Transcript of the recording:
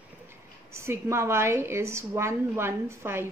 Sigma y is 115.